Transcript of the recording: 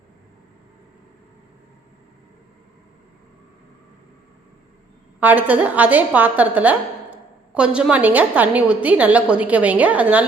அடுத்தது அதே பாத்திரத்தில் கொஞ்சமாக நீங்கள் தண்ணி ஊற்றி நல்லா கொதிக்க வைங்க. அது நல்லா